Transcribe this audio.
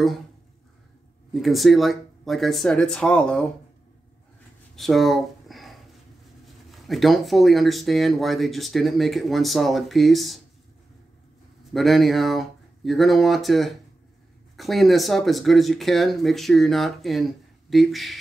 You can see, like I said, it's hollow. So I don't fully understand why they just didn't make it one solid piece. But anyhow, you're going to want to clean this up as good as you can. Make sure you're not in deep.